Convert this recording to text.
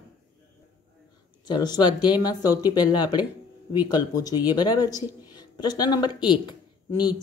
ચાલો, સ્વાધ્યાયમાં સૌથી પહેલાં આપણે વિકલ્પો જોઈએ, બરાબર છે? પ્રશ્ન નંબર 1.